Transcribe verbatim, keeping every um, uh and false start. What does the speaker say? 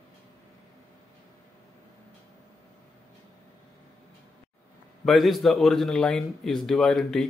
By this, the original line is divided into